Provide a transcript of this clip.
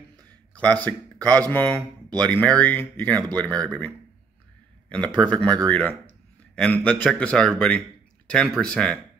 Classic Cosmo, Bloody Mary. You can have the Bloody Mary, baby. And the Perfect Margarita. And let's check this out, everybody. 10%.